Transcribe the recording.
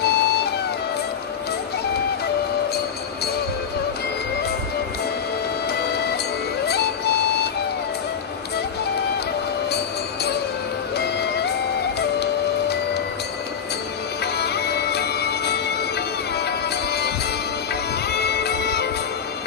(no speech)